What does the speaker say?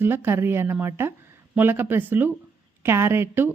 Curry అన్నమాట. మొలక పెసులు, carrot,